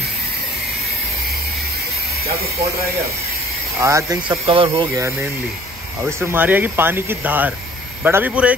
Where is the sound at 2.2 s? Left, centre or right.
Right.